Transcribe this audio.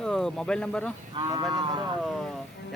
Mobile number? Mobile number.